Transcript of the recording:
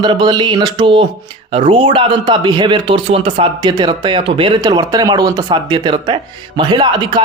ಸಂದರ್ಭದಲ್ಲಿ ಇನ್ನಷ್ಟು ರೂಡ್ ಆದಂಥ ಬಿಹೇವಿಯರ್ ತೋರಿಸುವಂಥ ಸಾಧ್ಯತೆ ಇರುತ್ತೆ ಅಥವಾ ಬೇರೆ ರೀತಿಯಲ್ಲಿ ವರ್ತನೆ ಮಾಡುವಂಥ ಸಾಧ್ಯತೆ ಇರುತ್ತೆ. ಮಹಿಳಾ ಅಧಿಕಾರಿ.